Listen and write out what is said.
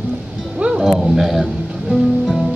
Oh, man.